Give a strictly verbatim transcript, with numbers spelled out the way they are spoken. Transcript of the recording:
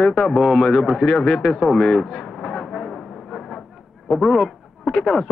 Tá bom, mas eu preferia ver pessoalmente. Ô, Bruno, por que que ela só